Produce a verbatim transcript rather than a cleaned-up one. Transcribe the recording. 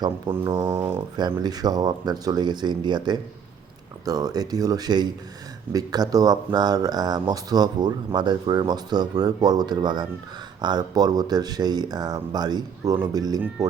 সম্পূর্ণ ফ্যামিলি সহ আপনার চলে গেছে ইন্ডিয়াতে। তো এটি হলো সেই বিখ্যাত আপনার মস্তফাপুর, মাদারীপুরের মস্তফাপুরের পর্বতের বাগান আর পর্বতের সেই বাড়ি, পুরনো বিল্ডিং।